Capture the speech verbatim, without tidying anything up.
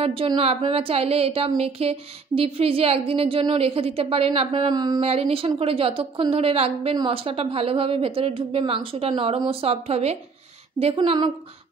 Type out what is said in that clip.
জন্য আপনারা চাইলে এটা মেখে ডিপ ফ্রিজে একদিনের জন্য রেখে দিতে পারেন। আপনারা ম্যারিনেশন করে যতক্ষণ ধরে রাখবেন মশলাটা ভালোভাবে ভেতরে ঢুকবে, মাংসটা নরম ও সফট হবে। দেখুন আমার।